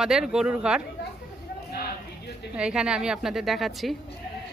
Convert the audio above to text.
আমাদের গরুর ঘর, এখানে আমি আপনাদের দেখাচ্ছি।